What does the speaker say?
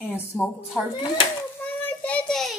And smoked turkey.